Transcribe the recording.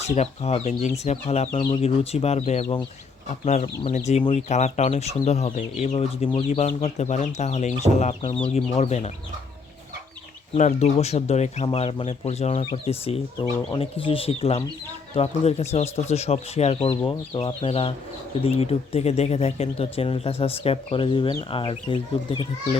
Syrup খাওয়াবেন। Zinc syrup খাওয়ালে আপনার মুরগির রুচি বাড়বে এবং আপনার মানে যেই মুরগির কালারটা অনেক সুন্দর হবে। এইভাবে যদি মুরগি পালন করতে পারেন তাহলে ইনশাল্লাহ আপনার মুরগি মরবে না। আপনার 2 বছর ধরে খামার মানে পরিচালনা করতেছি, তো অনেক কিছু শিখলাম। তো আপনাদের কাছে আস্তে আস্তে সব শেয়ার করব। তো আপনারা যদি ইউটিউব থেকে দেখে থাকেন তো চ্যানেলটা সাবস্ক্রাইব করে দিবেন, আর ফেসবুক দেখে থাকলে।